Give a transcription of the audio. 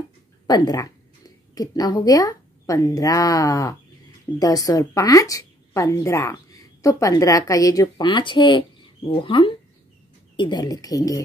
15। कितना हो गया? 15। 10 और 5 15। तो 15 का ये जो 5 है वो हम इधर लिखेंगे।